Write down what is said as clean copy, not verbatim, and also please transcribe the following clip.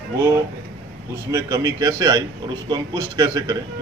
वो उसमें कमी कैसे आई और उसको हम पुष्ट कैसे करें।